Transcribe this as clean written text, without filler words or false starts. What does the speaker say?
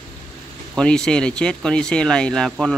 Con IC này chết, con IC này là con.